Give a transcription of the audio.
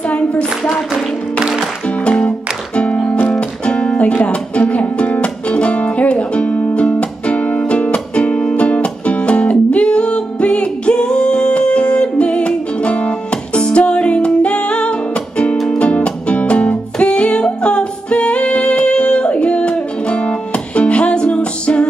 Sign for stopping. Like that. Okay. Here we go. A new beginning, starting now. Fear of failure has no sound.